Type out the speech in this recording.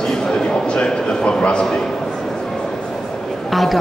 The object for grasping. I